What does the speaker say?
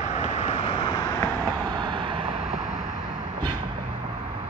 (no speech)